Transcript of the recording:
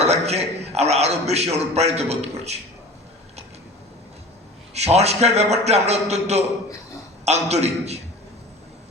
লাগছে, আমরা আরো বেশি অনুপ্রাণিত বোধ করছি। সংস্কার ব্যাপারটা আমরা অত্যন্ত আন্তরিক।